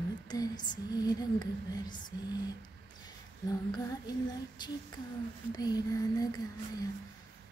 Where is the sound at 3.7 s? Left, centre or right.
Centre.